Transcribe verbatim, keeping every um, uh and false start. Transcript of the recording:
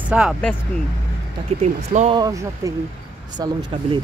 Sabesp. Aqui tem umas lojas, tem salão de cabeleireiro.